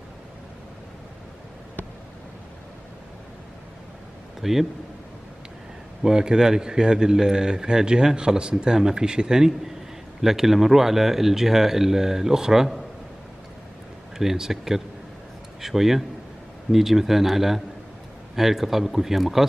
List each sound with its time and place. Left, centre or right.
4.4 s a man's voice: centre
6.0 s speech: centre
14.1 s speech: centre